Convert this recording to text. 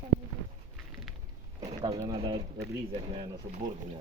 Там вже треба відрізати, мабуть, щоб борт зняти.